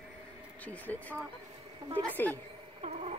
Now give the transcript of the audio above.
Cheeselet and Dixie.